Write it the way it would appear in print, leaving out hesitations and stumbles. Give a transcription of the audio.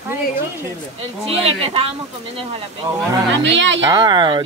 El chile que estábamos comiendo es jalapeño. A mí allá. Ah,